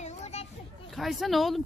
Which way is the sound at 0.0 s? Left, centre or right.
Left.